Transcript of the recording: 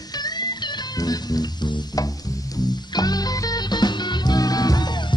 (no speech)